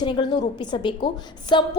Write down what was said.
ಯೋಜನೆಗಳನ್ನು ರೂಪಿಸಬೇಕು.